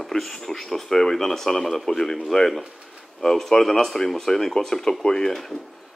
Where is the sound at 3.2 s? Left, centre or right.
Centre.